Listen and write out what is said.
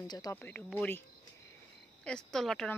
हुन्छ तपाईँहरू बोडी। यस्तो लटरम।